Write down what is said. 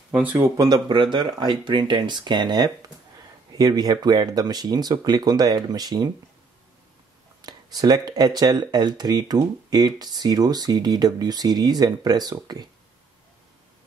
Once you open the Brother iPrint and Scan app, here we have to add the machine. So click on the add machine. Select HLL3280CDW series and press OK.